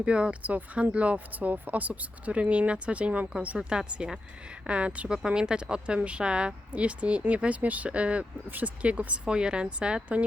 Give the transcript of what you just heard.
Przedsiębiorców, handlowców, osób, z którymi na co dzień mam konsultacje. Trzeba pamiętać o tym, że jeśli nie weźmiesz wszystkiego w swoje ręce, to